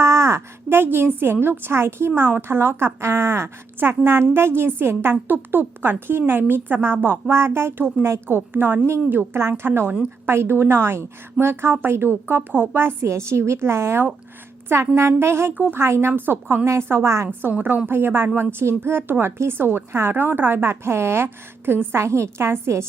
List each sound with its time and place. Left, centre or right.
0.0 s a sound: right
0.7 s a woman's voice: right
3.8 s a woman's voice: right
5.3 s a woman's voice: right
8.3 s a woman's voice: right
10.2 s a woman's voice: right
16.1 s a woman's voice: right
16.9 s a woman's voice: right
17.8 s a woman's voice: right